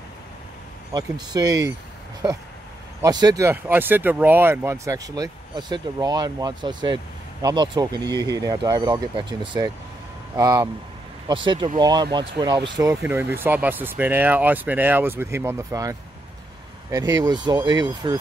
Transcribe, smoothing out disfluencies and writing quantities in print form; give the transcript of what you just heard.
I can see. I said to Ryan once, actually. I said to Ryan once, I said, I'm not talking to you here now, David, I'll get back to you in a sec. I said to Ryan once when I was talking to him, because I must have spent hours with him on the phone, and he was